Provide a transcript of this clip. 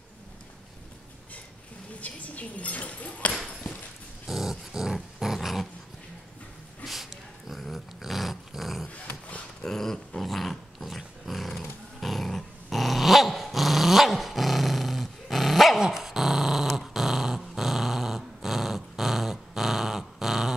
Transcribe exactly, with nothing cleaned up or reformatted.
Ничего себе.